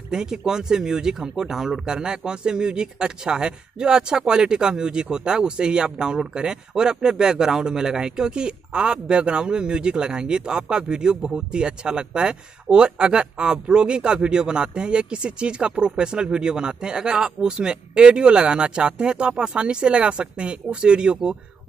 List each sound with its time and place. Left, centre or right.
0.1 s speech: centre